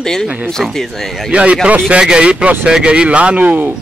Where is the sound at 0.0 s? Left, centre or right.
Centre.